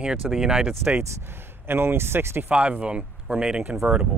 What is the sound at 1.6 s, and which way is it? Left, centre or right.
Speech, right.